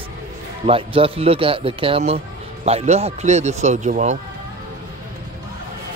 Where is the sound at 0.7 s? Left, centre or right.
Right.